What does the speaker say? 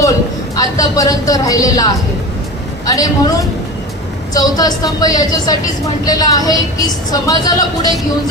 Role आतापर्यंत राहिलेला आहे. आणि म्हणून चौथा स्तंभ याच्यासाठीच म्हटलेला आहे की समाजाला पुढे घेऊन.